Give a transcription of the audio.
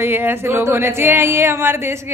ये ऐसे लोग होने चाहिए, ये हमारे देश के।